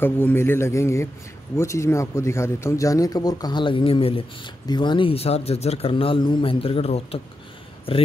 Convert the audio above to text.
कब वो मेले लगेंगे वो चीज़ मैं आपको दिखा देता हूँ। जानिए कब और कहाँ लगेंगे मेले। भिवानी, हिसार, झज्जर, करनाल, नूह, महेंद्रगढ़, रोहतक।